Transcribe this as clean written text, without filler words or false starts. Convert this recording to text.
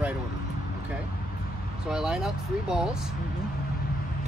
Right order, okay? So I line up three balls.